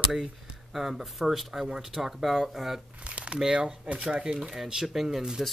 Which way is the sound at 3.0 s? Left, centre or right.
Right.